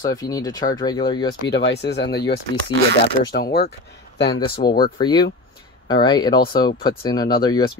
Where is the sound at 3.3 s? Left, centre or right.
Left.